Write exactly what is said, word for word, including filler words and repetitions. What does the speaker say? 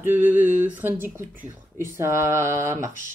De Friendly Couture. Et ça marche.